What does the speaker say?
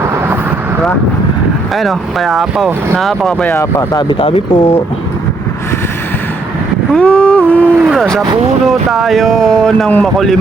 Diba? Ayun o, payapa oh. Napakapayapa. Tabi-tabi po. Woohoo! Nasa puno tayo ng makulim.